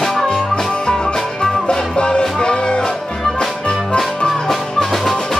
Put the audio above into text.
Fat bottom girl.